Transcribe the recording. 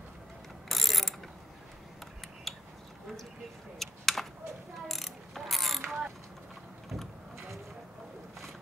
Where's your kids cake?